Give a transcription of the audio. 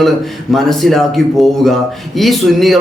മനസ്സിലാക്കി പോവുക. ഈ സുന്നികൾ.